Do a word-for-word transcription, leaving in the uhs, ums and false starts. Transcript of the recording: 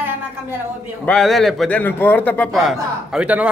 Me va a cambiar la voz, viejo. Va, dele, pues, no importa, papá. Ahorita no va.